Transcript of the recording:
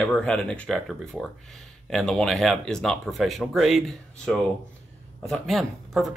Never had an extractor before, and the one I have is not professional grade, so I thought, man, perfect.